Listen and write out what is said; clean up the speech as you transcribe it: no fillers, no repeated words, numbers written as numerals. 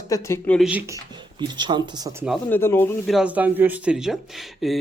Da teknolojik bir çanta satın aldım. Neden olduğunu birazdan göstereceğim.